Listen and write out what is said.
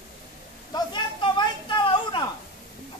220 a la una.